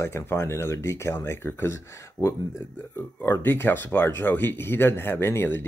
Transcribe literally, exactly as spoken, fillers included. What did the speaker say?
I can find another decal maker, because our decal supplier, Joe, he, he doesn't have any of the